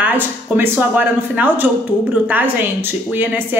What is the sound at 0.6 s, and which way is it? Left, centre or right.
A woman's voice, right.